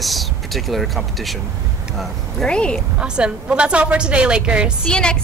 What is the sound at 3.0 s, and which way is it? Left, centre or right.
A woman's voice, centre.